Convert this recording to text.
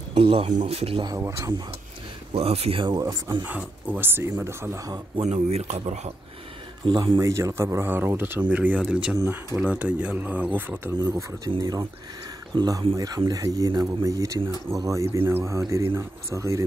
اللهم اغفر لها وارحمها وعافها واعف عنها ووسع مدخلها ونور قبرها. اللهم اجعل قبرها روضة من رياض الجنة ولا تجعلها حفرة من حفر النيران. اللهم ارحم لحينا وميتنا وغائبنا وحاضرنا وصغيرنا.